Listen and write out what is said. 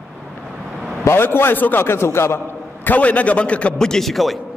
Ba wai kowa ya soka kan sauka ba, kawai na gaban ka ka buge shi kawai.